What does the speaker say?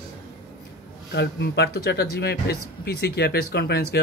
कल पार्थो चटर्जी में press PC किया, प्रेस कॉन्फ्रेंस किया।